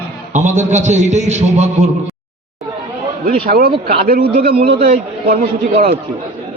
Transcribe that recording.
আমাদের কাছে এইটাই সৌভাগ্য। বলছি সাগরবাবু, কাদের উদ্যোগে মূলত এই কর্মসূচি করা হচ্ছে?